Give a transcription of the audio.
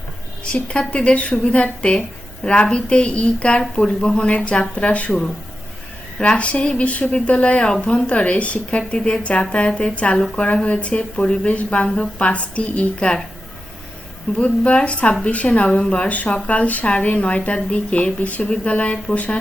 শিক্ষার্থীদের সুবিধার্থে রাবিতে ই-কার পরিবহনের যাত্রা শুরু। রাজশাহী বিশ্ববিদ্যালয়ের অভ্যন্তরে শিক্ষার্থীদের যাতায়াতে চালু করা হয়েছে পরিবেশ বান্ধব ৫টি ই-কার। বুধবার ২৬শে নভেম্বর সকাল ৯:৩০টার দিকে বিশ্ববিদ্যালয়ের।